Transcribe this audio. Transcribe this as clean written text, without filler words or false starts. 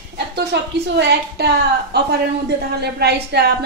এত সবকিছু একটা অফারের মধ্যে, তাহলে প্রাইসটা।